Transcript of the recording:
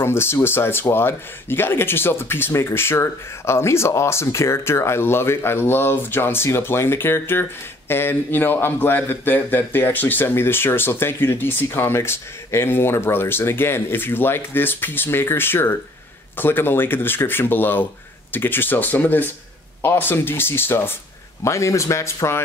From the Suicide Squad. You got to get yourself the Peacemaker shirt. He's an awesome character. I love it. I love John Cena playing the character. And, you know, I'm glad that they actually sent me this shirt. So thank you to DC Comics and Warner Brothers. And again, if you like this Peacemaker shirt, click on the link in the description below to get yourself some of this awesome DC stuff. My name is Max Prime.